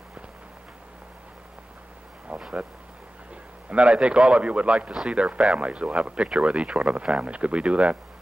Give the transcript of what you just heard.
All set. And then I think all of you would like to see their families. We'll have a picture with each one of the families. Could we do that?